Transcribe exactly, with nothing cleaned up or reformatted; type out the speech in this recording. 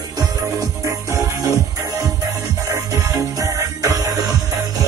(no speech)